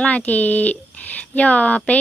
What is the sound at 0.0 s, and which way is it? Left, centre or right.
Speech, left.